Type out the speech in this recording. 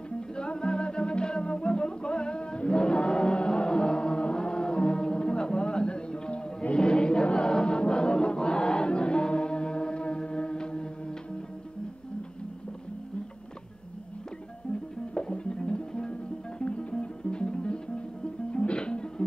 Zoma ba tama tara ma gwa mo ko.